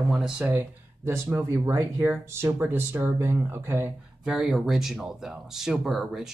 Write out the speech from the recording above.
I want to say this movie right here, super disturbing, okay? Very original, though. Super original.